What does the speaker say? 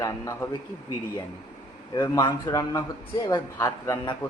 রান্না হবে কি বিরিয়ানি। এবার মাংস রান্না হচ্ছে, এবার ভাত রান্না।